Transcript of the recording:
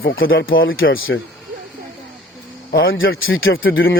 O kadar pahalı ki her şey. Ancak çiğ köfte dürüm.